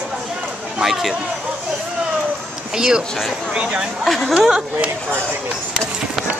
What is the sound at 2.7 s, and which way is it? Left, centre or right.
Speech, centre.